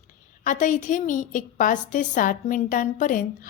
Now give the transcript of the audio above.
आता इथे मी एक 5 ते 7 मिनिटांपर्यंत.